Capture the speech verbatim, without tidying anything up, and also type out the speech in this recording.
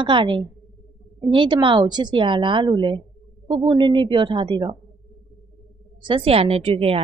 ကတင်အငိမ့်တမကိုချစ်စရာလားလို့လဲပူပူနွေ့နွေ့ပြောထားသေးတော့ဇက်ဆရာနဲ့တွေ့ခဲ့ရ။